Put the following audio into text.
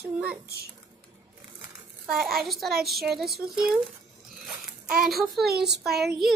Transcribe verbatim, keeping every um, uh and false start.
Too much. But I just thought I'd share this with you and hopefully inspire you.